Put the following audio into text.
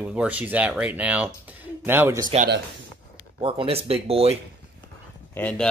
With where she's at right now. Now we just gotta work on this big boy and